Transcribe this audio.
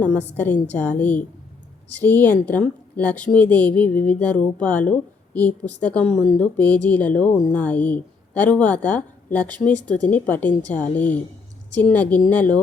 నమస్కరించాలి. శ్రీయంత్రం, లక్ష్మీదేవి వివిధ రూపాలు ఈ పుస్తకం ముందు పేజీలలో ఉన్నాయి. తరువాత లక్ష్మీ స్తుతిని పఠించాలి. చిన్న గిన్నెలో.